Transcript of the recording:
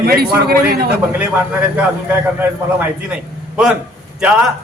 जयकुमार गोरे तिथं बंगले बांधणार आहेत का अजून काय करणार आहेत मला माहिती नाही, पण त्या.